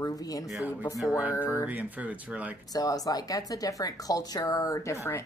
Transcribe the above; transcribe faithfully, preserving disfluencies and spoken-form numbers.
Yeah, Peruvian food before. we've never had Peruvian foods. We're like, So I was like, that's a different culture, different.